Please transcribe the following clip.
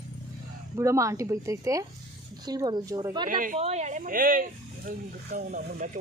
ಬಿಡಮ್ಮ, ಆಂಟಿ ಬೈತೈತೆ, ಕೀಳ್ಬಾರ್ದು ಜೋರಾಗಿ. ಏಯ್.